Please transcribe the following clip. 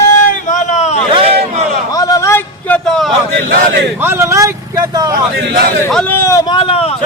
మాల మాలల ఐక్యత, మాలల ఐక్యత, హలో మాల.